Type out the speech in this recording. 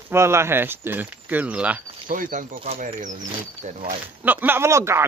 Vaan lähestyy, kyllä. Soitanko kaverille nytten vai? No mä vlogaan.